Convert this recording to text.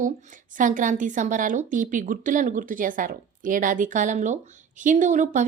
సంక్రాంతి సంబరాలు తీపి గుర్తులను గుర్తు చేశారు. ఏడాది కాలంలో హిందువులు.